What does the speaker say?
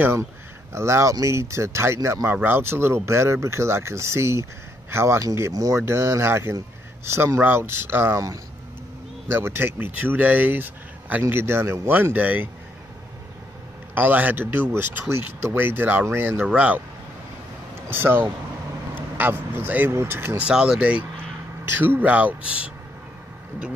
Allowed me to tighten up my routes a little better because I can see how I can get more done, how I can, some routes that would take me 2 days, I can get done in 1 day. All I had to do was tweak the way that I ran the route. So I was able to consolidate two routes.